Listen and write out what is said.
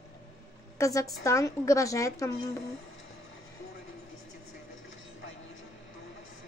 Казахстан угрожает нам.